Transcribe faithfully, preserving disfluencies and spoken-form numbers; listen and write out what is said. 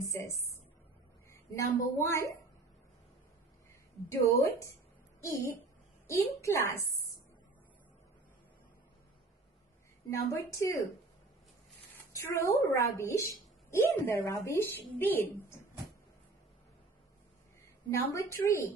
Number one, don't eat in class. Number two, throw rubbish in the rubbish bin. Number three,